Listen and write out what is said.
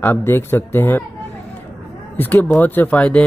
आप देख सकते हैं। इसके बहुत से फ़ायदे हैं।